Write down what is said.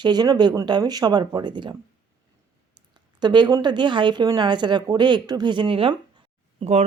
সেই জন্য বেগুনটা আমি সবার পরে দিলাম। তো বেগুনটা দিয়ে হাই ফ্লেমে নাড়াচাড়া করে একটু ভেজে নিলাম। গরম।